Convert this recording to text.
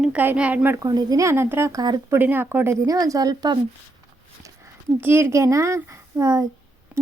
ಕಾಯಿನೂ add ಮಾಡ್ಕೊಂಡಿದ್ದೀನಿ. ಆನಂತರ ಖಾರದ ಪುಡಿನ ಹಾಕ್ಕೊಂಡಿದ್ದೀನಿ. ಒಂದು ಸ್ವಲ್ಪ ಜೀರಿಗೆನ.